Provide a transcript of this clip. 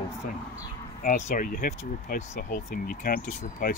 Whole thing. Sorry, you have to replace the whole thing. You can't just replace